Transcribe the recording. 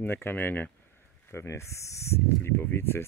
Inne kamienie, pewnie z Lipowicy,